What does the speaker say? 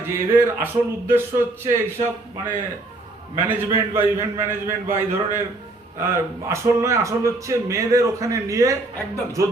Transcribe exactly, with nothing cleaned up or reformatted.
যে এদের আসল উদ্দেশ্য হচ্ছে এইসব মানে ম্যানেজমেন্ট বা ইভেন্ট ম্যানেজমেন্ট বা এই ধরনের আহ, আসল নয়, আসল হচ্ছে মেয়েদের ওখানে নিয়ে একদম।